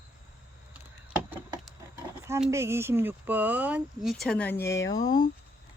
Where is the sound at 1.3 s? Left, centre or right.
Centre.